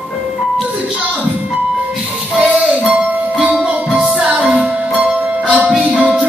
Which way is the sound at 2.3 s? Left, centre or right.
Right.